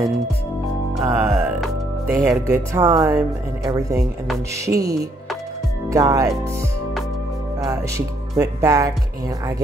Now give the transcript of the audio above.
And they had a good time and everything. And then she went back, and I